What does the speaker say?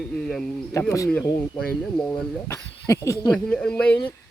Tapos- Yung nahulog pa rin yan, maulan na. Ako ba sila ang mainit?